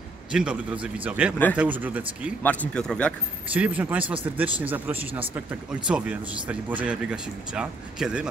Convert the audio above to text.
Dzień dobry, drodzy widzowie. Mateusz Grodecki. Marcin Piotrowiak. Chcielibyśmy Państwa serdecznie zaprosić na spektakl Ojcowie w reżyserii Błażeja Biegasiewicza. Kiedy?